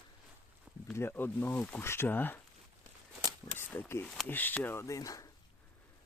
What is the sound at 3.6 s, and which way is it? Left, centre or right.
Speech, left.